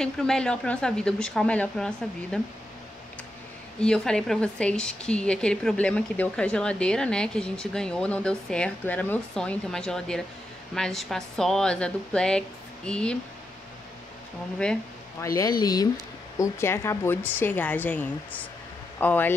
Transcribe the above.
Sempre o melhor pra nossa vida, buscar o melhor pra nossa vida. E eu falei pra vocês que aquele problema que deu com a geladeira, né, que a gente ganhou, não deu certo. Era meu sonho ter uma geladeira mais espaçosa, duplex e... Vamos ver? Olha ali o que acabou de chegar, gente. Olha.